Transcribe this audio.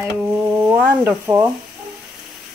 Wonderful.